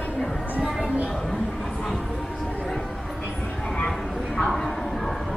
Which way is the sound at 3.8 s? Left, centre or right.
Centre.